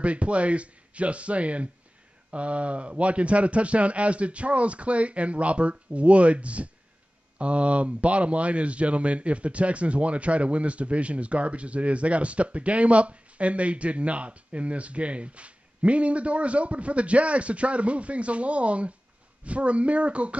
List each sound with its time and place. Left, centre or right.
0.0 s speech: right